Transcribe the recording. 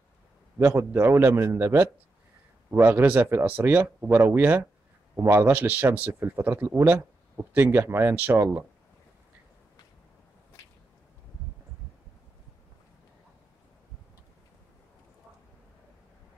باخد عقلة من النبات وأغرزها في القصرية وبرويها وما اعرضهاش للشمس في الفترات الأولى، وبتنجح معايا إن شاء الله.